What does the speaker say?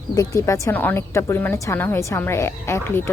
দেখতেই পাচ্ছেন অনেকটা পরিমাণে ছানা হয়েছে। আমরা 1 লিটার।